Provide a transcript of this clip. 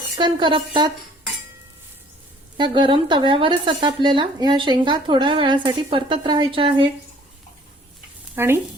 पटकन करपतात. या गरम तव्यावरच आता आपल्याला ह्या शेंगा थोड्या वेळासाठी परतत राहायच्या आहे आणि.